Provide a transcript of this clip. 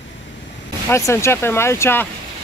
Hai să începem aici.